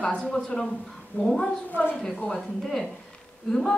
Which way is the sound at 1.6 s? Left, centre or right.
Left.